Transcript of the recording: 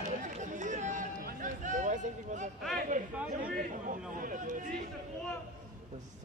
Der weiß nicht, was er. Das ist.